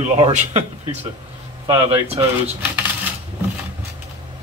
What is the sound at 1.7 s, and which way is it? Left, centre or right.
Speech, right.